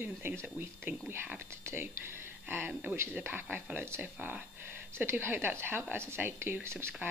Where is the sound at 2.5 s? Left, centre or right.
Right.